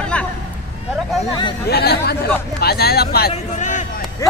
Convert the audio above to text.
5 आहे, 5.